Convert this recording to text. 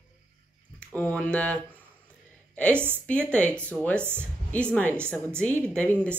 Un es pieteicos Izmaini savu dzīvi.